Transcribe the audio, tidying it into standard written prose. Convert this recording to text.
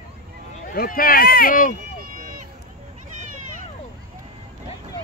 Good pass, Sue.